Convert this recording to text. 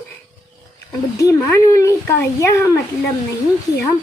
बुद्धिमान होने का यह मतलब नहीं कि हम।